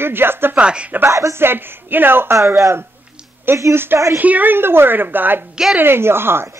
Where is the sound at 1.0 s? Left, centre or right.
Right.